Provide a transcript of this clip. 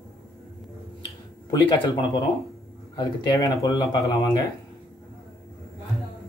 புளிக்காய்ச்சல் பண்ண போகிறோம். அதுக்கு தேவையான பொருள்லாம் பார்க்கலாம் வாங்க.